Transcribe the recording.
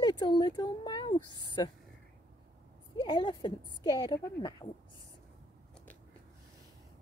Little, little mouse. The elephant scared of a mouse?